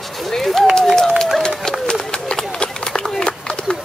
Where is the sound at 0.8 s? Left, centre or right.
Centre.